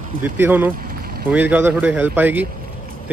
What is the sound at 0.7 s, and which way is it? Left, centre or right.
Boat, right.